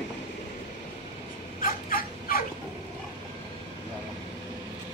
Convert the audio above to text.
(no speech)